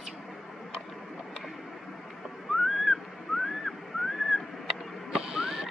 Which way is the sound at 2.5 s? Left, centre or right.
Centre.